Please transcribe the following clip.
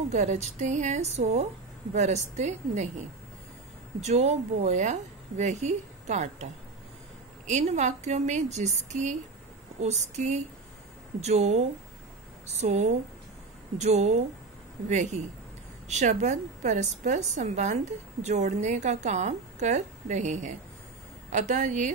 गरजते हैं सो बरसते नहीं, जो बोया वही काटा। इन वाक्यों में जिसकी, उसकी, जो, सो, जो, वही शब्द परस्पर संबंध जोड़ने का काम कर रहे हैं, अतः ये।